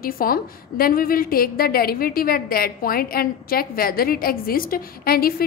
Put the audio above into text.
Form, then we will take the derivative at that point and check whether it exists, and if